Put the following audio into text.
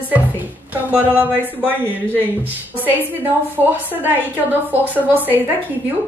Ser feito. Então bora lavar esse banheiro, gente. Vocês me dão força daí que eu dou força a vocês daqui, viu?